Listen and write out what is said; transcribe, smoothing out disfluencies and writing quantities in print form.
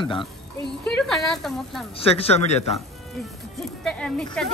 んだん？いけるかなと思ったの。試着は無理やったん？絶対めっちゃ。